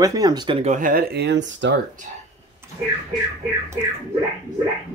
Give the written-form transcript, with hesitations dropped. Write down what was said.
With me, I'm just going to go ahead and start.